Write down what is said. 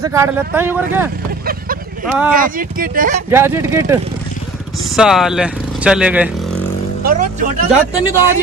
से काट लेता हूँ करके। हाँ। गैजेट किट है, गैजेट किट। साले चले गए। और वो छोटा जाते नहीं तो आज।